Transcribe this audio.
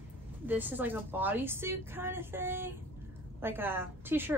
This is like a bodysuit kind of thing, like a t-shirt.